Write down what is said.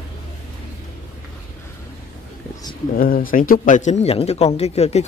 Sẵn chút bà chính dẫn cho con cái.